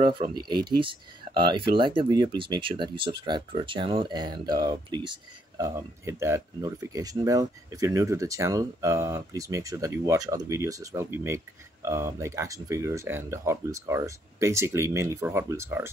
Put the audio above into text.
From the 80s. If you like the video, please make sure that you subscribe to our channel and please hit that notification bell. If you're new to the channel, please make sure that you watch other videos as well. We make like action figures and Hot Wheels cars, basically mainly for Hot Wheels cars.